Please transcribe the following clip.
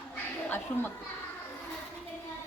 Ashu.